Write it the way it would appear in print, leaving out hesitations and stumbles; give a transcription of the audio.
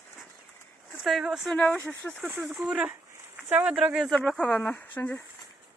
Tutaj osunęło się wszystko co z góry. Cała droga jest zablokowana. Wszędzie.